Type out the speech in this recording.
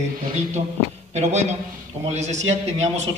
Perrito. Pero bueno, como les decía, teníamos otro.